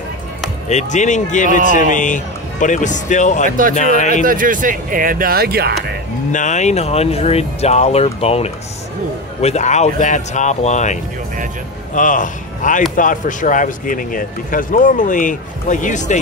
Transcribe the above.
It didn't give it to me, but it was still a I thought you were saying, and I got it. $900 bonus without that top line. Can you imagine? I thought for sure I was getting it because normally, like, you stay